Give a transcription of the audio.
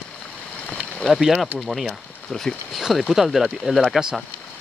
Voy a pillar una pulmonía. Pero hijo de puta el de la casa.